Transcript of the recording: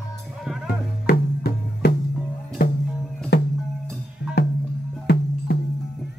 (no speech)